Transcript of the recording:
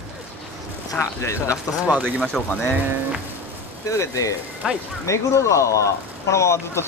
さあ、じゃあラストスパートいきましょうかね。というわけで、はい、目黒川はこのままずっと。